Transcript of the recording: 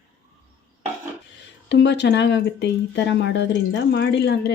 ತುಂಬ ಚೆನ್ನಾಗಾಗುತ್ತೆ ಈ ಥರ ಮಾಡೋದ್ರಿಂದ. ಮಾಡಿಲ್ಲ ಅಂದರೆ.